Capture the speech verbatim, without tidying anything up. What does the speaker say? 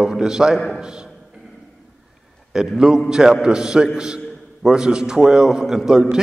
Disciples. At Luke chapter six, verses twelve and thirteen.